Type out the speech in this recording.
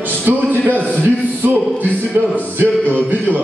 Что у тебя с лицом? Ты себя в зеркало видела?